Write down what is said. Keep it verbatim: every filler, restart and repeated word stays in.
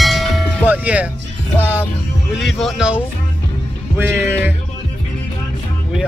But yeah, um, we leave out now. We we.